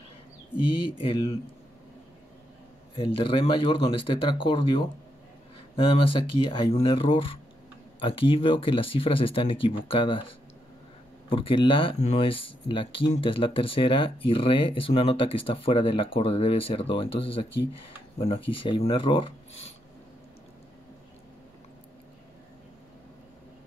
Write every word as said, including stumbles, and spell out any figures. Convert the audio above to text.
Y el, el de re mayor, donde está tetracordio, nada más aquí hay un error. Aquí veo que las cifras están equivocadas, porque la no es la quinta, es la tercera, y re es una nota que está fuera del acorde, debe ser do. Entonces aquí, bueno, aquí sí hay un error.